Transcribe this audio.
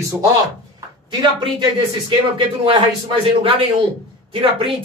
Isso, ó. Tira print aí desse esquema, porque tu não erra isso mais em lugar nenhum. Tira print.